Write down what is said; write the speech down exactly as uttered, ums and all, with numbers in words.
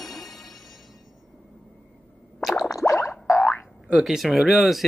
Ok, se me olvidó decir.